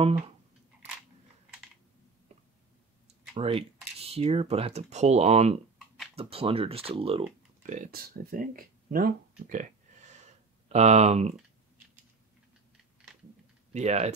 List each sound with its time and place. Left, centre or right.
3.3 s speech: right
9.5 s a sound: right
13.7 s speech: right